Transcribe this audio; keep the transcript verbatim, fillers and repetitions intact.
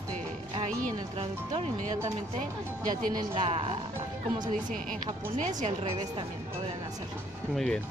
Ahí en el traductor inmediatamente ya tienen la, como se dice en japonés, y al revés también podrán hacerlo. Muy bien.